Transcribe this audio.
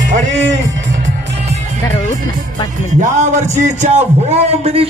आणि जरा उठ ना 5 मिनिट. या वर्षीच्या होम मिनिस्टर.